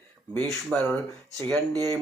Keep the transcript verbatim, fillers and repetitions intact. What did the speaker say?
பீஷ்மர் சிகண்டியை.